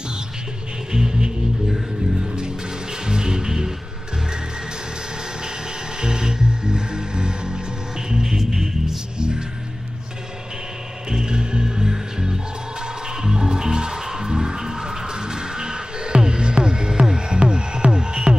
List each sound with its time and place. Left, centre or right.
0.9 s music: centre
5.9 s music: centre
11.1 s music: centre